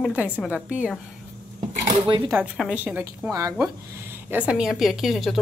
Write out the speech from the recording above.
Como ele tá em cima da pia, eu vou evitar de ficar mexendo aqui com água. Essa minha pia aqui, gente, eu tô